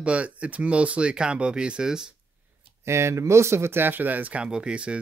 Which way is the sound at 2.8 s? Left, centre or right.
Right.